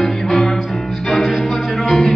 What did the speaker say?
Hearts. Just clutch it only.